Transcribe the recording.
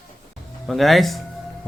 അപ്പം ഗായ്സ്,